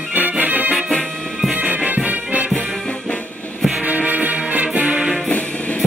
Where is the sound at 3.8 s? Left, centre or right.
Right.